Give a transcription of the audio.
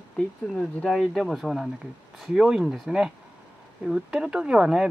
っていつの時代でもそうなんだけど強いんですね。売ってる時はね、